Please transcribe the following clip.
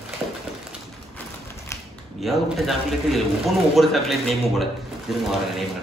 ஏகப்பட்ட சாக்லேட்டு, ஒவ்வொன்றும் ஒவ்வொரு சாக்லேட் நேமும் போல. திரும்ப வரேன் நேம்.